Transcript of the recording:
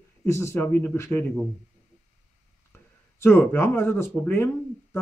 ist es ja wie eine Bestätigung. So, wir haben also das Problem,